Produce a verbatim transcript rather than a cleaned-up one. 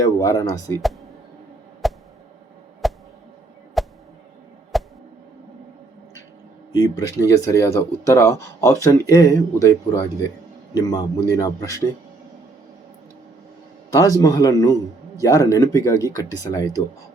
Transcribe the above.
ವಾರಣಾಸಿ. ಈ ಪ್ರಶ್ನೆಗೆ ಸರಿಯಾದ ಉತ್ತರ ಆಪ್ಷನ್ ಎ ಉದಯ್ಪುರ ಆಗಿದೆ. ನಿಮ್ಮ ಮುಂದಿನ ಪ್ರಶ್ನೆ, ತಾಜ್ ಮಹಲ್ ಅನ್ನು ಯಾರ ನೆನಪಿಗಾಗಿ ಕಟ್ಟಿಸಲಾಯಿತು?